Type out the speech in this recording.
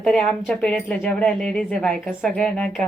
तरी आमच्या पिढीतल्या जेवढ्या लेडीज आहे, बायका सगळ्यांना का.